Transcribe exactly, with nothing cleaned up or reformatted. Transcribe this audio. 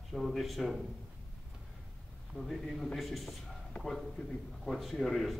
So this, um, so the, even this is quite getting quite serious.